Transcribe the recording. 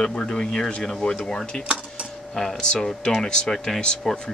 What we're doing here is going to void the warranty, so don't expect any support from